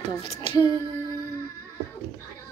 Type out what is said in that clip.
טוב.